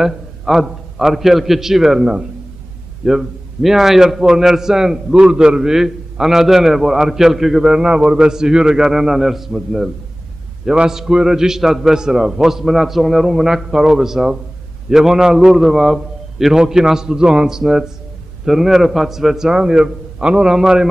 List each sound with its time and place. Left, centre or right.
0.0 s a man's voice: centre
10.6 s a man's voice: right; by 16.5 s centre
16.5 s a man's voice: centre